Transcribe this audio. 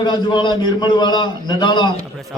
રાજવાળા, નિર્મળવાળા, Nadala.